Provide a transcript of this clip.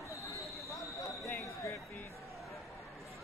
Thanks, Griffey.